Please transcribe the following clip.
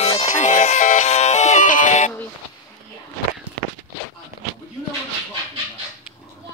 Like, kind of was. Movie. I don't know, but you know what I'm talking about.